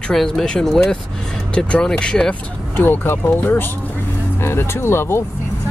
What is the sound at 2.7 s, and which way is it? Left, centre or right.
Speech, left.